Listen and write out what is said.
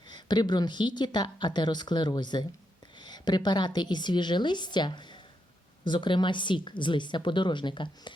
при бронхіті та атеросклерозі. Препарати із свіже листя, зокрема сік з листя подорожника,